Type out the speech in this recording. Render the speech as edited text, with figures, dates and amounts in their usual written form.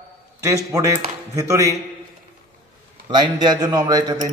Test বোর্ডের ভেতরে line দেওয়ার জন্য আমরা এটাতে।